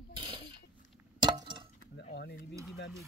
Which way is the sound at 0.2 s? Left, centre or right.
Centre.